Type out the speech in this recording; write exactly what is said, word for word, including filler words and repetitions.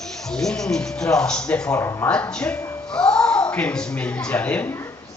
Un tros de formatge que ens menjarem.